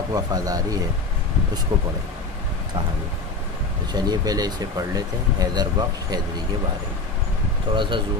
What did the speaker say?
वफ़ादारी है उसको पढ़ें कहानी। तो चलिए पहले इसे पढ़ लेते हैं, हैदर बख्श हैदरी के बारे में। थोड़ा सा जूम।